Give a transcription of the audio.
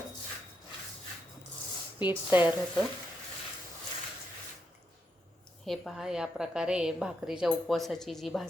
पीठ तयार होतं. हे पहा, या प्रकारे भाकरीच्या उपवासाची जी भाजणी.